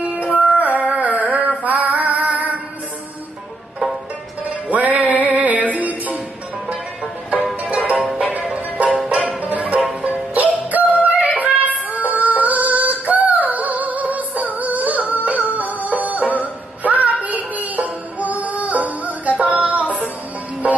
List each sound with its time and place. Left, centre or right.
0.0 s music: right
4.5 s music: right
7.6 s music: right
11.1 s female singing: right
17.2 s music: right